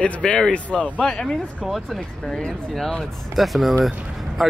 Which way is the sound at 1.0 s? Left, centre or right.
Centre.